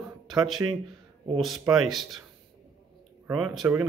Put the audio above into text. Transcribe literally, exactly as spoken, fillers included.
Touching, or spaced. Right, so we're gonna